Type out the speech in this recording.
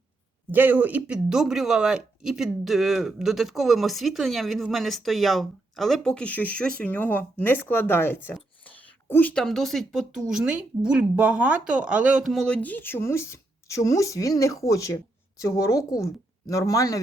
Я його і піддобрювала, і під додатковим освітленням він в мене стояв, але поки що щось у нього не складається. Кущ там досить потужний, бульб багато, але от молоді чомусь він не хоче цього року нормально.